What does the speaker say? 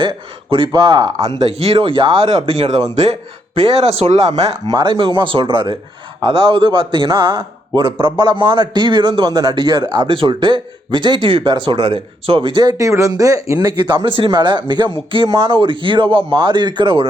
குறிப்பாக அந்த ஹீரோ யார் அப்படிங்கிறத வந்து பேரை சொல்லாமல் மறைமுகமாக சொல்கிறாரு. அதாவது பார்த்தீங்கன்னா ஒரு பிரபலமான டிவியிலேருந்து வந்த நடிகர் அப்படின்னு சொல்லிட்டு விஜய் டிவி பேரை சொல்கிறாரு. ஸோ விஜய் டிவிலேருந்து இன்னைக்கு தமிழ் சினிமாவில் மிக முக்கியமான ஒரு ஹீரோவாக மாறி இருக்கிற ஒரு